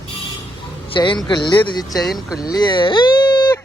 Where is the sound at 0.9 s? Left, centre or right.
Centre.